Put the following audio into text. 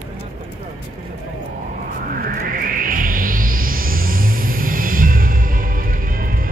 (no speech)